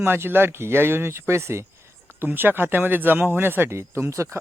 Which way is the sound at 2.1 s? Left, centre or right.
Right.